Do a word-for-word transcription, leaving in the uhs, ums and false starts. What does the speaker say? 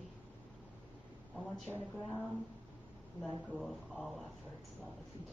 And once you're on the ground, let go of all efforts. Let the feet